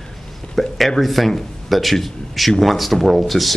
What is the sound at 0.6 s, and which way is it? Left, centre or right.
Speech, centre.